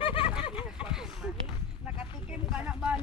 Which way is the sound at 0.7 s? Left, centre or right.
Centre.